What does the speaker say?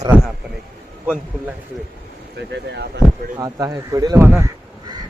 रहा आपण एक कोण फुल आहे तुझे? ते काय ते आता पडेल. आता आहे पडेल म्हणा.